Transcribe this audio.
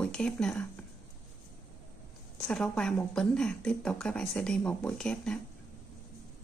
Mũi kép nữa. Sau đó qua một bính ha, tiếp tục các bạn sẽ đi một mũi kép nữa.